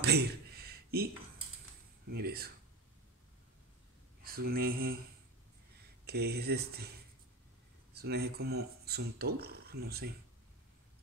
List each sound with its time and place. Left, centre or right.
0.0 s a sound: right
2.0 s speech: right
4.2 s speech: right
6.0 s speech: right
7.9 s speech: right